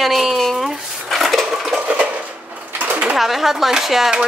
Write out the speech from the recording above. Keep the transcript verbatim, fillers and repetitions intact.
We haven't had lunch yet. We're